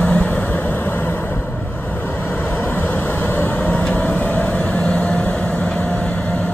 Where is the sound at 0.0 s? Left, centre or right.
Left.